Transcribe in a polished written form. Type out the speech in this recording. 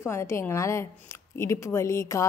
வந்துட்டு எங்களால் இடுப்பு வலி,